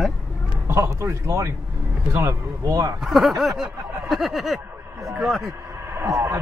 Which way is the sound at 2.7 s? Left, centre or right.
Right.